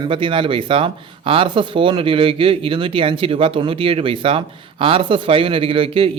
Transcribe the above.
84 പൈസ. RSS 4-ന് ഒരു കിലോയ്ക്ക് 205 രൂപ 97 പൈസ. RSS 5-ന് ഒരു കിലോയ്ക്ക്.